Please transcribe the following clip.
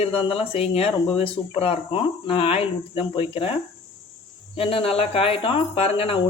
இருந்தாலும் செய்யுங்க, ரொம்பவே சூப்பராக இருக்கும். நான் ஆயில் ஊற்றி தான் பொரிக்கிறேன். எண்ணெய் நல்லா காயட்டும். பாருங்கள், நான்.